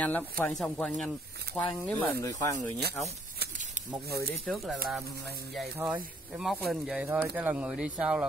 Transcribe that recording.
Nhanh lắm, khoan xong khoan nhanh, khoan nếu mà người khoan người nhét ống. Một người đi trước là làm vậy thôi, cái móc lên vậy thôi, cái là người đi sau là.